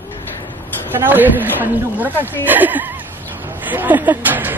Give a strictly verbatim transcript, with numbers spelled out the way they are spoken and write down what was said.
Tanaw yung pandong mura kasi.